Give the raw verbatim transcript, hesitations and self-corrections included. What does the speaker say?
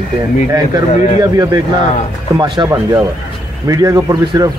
हैं। Anchor, media भी अब एक ना हाँ। तमाशा बन गया हुआ। मीडिया के ऊपर भी सिर्फ।